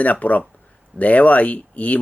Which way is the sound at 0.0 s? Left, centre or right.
Left.